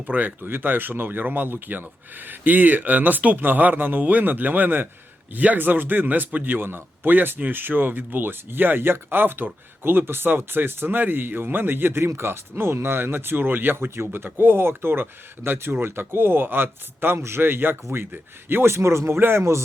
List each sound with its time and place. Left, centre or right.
0.0 s a man's voice: right
17.2 s speech: right
17.4 s a man's voice: right
18.7 s speech: right